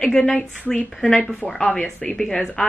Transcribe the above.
A good night's sleep the night before, obviously, because